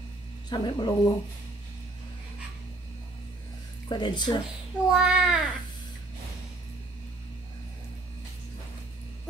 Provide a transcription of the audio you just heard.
Sampai melongo。快点吃。哇！